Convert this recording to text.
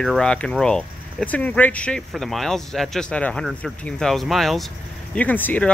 To rock and roll. It's in great shape for the miles, at just at 113,000 miles. You can see it.